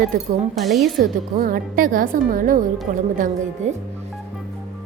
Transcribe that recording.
பழைய சோத்துக்கும் அட்டகாசமான ஒரு குழம்பு தாங்க இது.